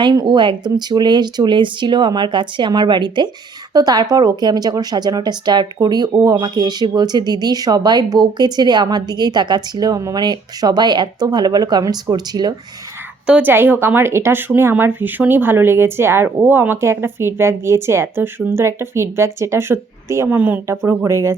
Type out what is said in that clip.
ও একদম চলে চলে এসেছিলো আমার কাছে, আমার বাড়িতে। তো তারপর ওকে আমি যখন সাজানোটা স্টার্ট করি, ও আমাকে এসে বলছে, দিদি সবাই বউকে ছেড়ে আমার দিকেই তাকাচ্ছিল, মানে সবাই এত ভালো ভালো কমেন্টস করছিল। তো যাই হোক, আমার এটা শুনে আমার ভীষণই ভালো লেগেছে। আর ও আমাকে একটা ফিডব্যাক দিয়েছে, এত সুন্দর একটা ফিডব্যাক, যেটা সত্যিই আমার মনটা পুরো ভরে গেছে।